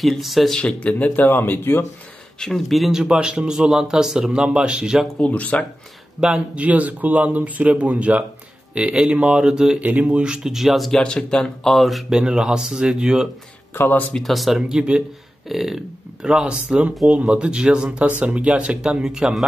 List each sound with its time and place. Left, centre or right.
0.0 s speech: centre
0.6 s speech: centre
1.4 s speech: left
2.4 s speech: centre
2.9 s speech: centre
5.2 s speech: left
6.2 s speech: centre
9.8 s speech: right
10.2 s speech: centre
10.9 s speech: centre
12.2 s speech: centre
13.7 s speech: left
14.1 s speech: centre
16.4 s speech: right